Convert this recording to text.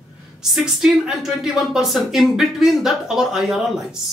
16 and 21%, in between that our IRR lies.